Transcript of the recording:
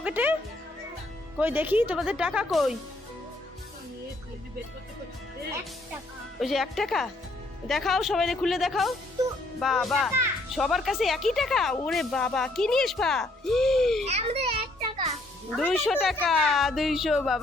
পকেটে কই দেখি তোমাদের টাকা কই? ওই যে 1 টাকা, দেখাও সবাই খুলে দেখাও। বাবা, সবার কাছে একই টাকা। ওরে বাবা, কি নিয়ে আসবা? 200 টাকা, 200 বাবা।